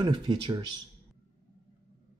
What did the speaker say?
New features.